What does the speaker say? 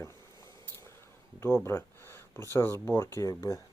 Добре. Процес зборки якби.